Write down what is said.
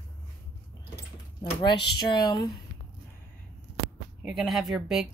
The restroom. You're going to have your big